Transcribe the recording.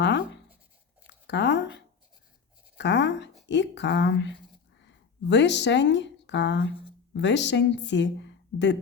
К, К і К. Вишенька, вишеньці.